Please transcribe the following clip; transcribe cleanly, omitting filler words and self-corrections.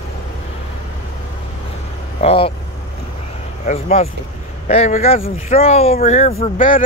Oh, that's mustard. Hey, we got some straw over here for bed.